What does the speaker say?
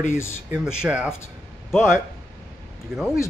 In the shaft, but you can always